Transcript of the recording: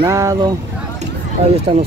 Ahí están los